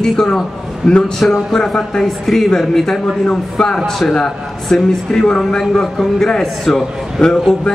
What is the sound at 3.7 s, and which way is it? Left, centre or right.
A man's voice, centre.